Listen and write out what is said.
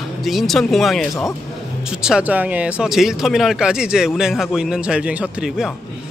이제 인천공항에서 주차장에서 제1터미널까지 이제 운행하고 있는 자율주행 셔틀이고요.